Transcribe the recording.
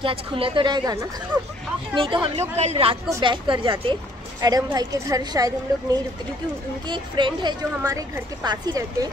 आज खुला तो रहेगा ना, नहीं तो हम लोग कल रात को बैक कर जाते एडम भाई के घर, शायद हम लोग नहीं रुकते क्योंकि उनके एक फ्रेंड है जो हमारे घर के पास ही रहते हैं।